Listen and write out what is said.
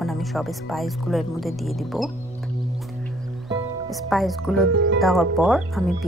আমি সব স্পাইসগুলো এর মধ্যে দিয়ে দিব। স্পাইসগুলো দেওয়ার পর আমি